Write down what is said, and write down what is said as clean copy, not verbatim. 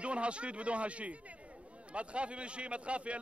بدون هالشيء، بدون هالشيء، ما تخافي من شيء، ما تخافي.